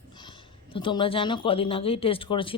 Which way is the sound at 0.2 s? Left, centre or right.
Centre.